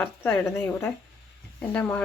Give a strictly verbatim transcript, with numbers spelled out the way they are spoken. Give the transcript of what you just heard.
വറുത്താണ് ഇടുന്നത് ഇവിടെ. എന്റെ മകൾ.